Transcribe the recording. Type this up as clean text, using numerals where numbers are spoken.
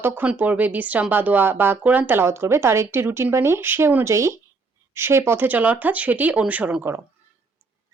কতক্ষণ পড়বে, বিশ্রাম বা দোয়া বা কোরআন তেলাওয়াত করবে, তার একটি রুটিন বানিয়ে সে অনুযায়ী সেই পথে চলা, অর্থাৎ সেটি অনুসরণ করো।